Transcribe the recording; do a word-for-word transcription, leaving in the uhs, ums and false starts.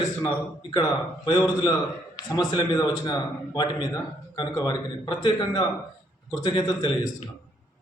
చేస్తున్నారు ఇక్కడ వయోవృద్ధుల సమస్యల మీద వచ్చిన వాటి మీద. కనుక వారికి నేను ప్రత్యేకంగా కృతజ్ఞతలు తెలియజేస్తున్నాను.